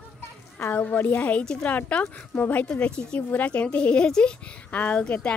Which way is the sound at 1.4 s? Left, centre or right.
Centre.